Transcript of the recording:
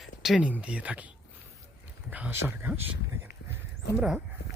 Training দিয়ে থাকি। ঘাস আর ঘাস দেখেন আমরা।